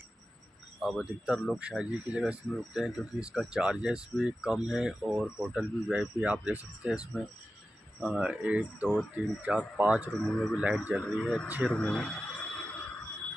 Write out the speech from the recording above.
अब अधिकतर लोग शाहजी की जगह इसमें रुकते हैं क्योंकि इसका चार्जेस भी कम है और होटल भी VIP। आप देख सकते हैं इसमें 1 2 3 4 5 रूमों में भी लाइट जल रही है, अच्छे रूमों में।